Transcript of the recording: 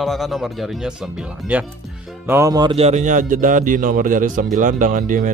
Maka nomor jarinya 9 ya. Nomor jarinya ada di nomor jari 9 dengan